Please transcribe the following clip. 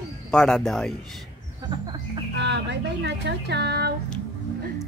Paradise. Ah, bye-bye na. Ciao, ciao.